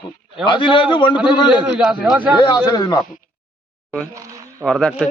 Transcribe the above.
అది లేదు, వండుకుని కూడా లేదు, ఏ ఆశ లేదు మాకు. వరద.